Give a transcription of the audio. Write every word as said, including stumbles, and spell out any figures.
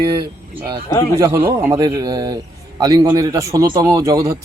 আহ, খুঁটি পূজা হলো আমাদের আহ, আলিঙ্গনের এটা ষোলোতম জগদ্ধাত্রী।